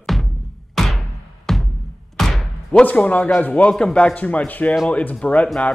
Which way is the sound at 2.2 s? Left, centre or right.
Centre.